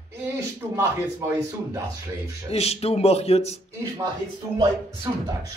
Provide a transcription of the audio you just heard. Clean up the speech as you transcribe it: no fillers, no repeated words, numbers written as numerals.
Ich du mach jetzt mei Sunntagsschläfche. Ich du mach jetzt. Ich mach jetzt du mei Sunntagsschläfche.